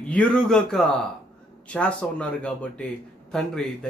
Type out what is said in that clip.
ఎరుగక చేస్తా ఉన్నారు. కాబట్టి తండ్రి.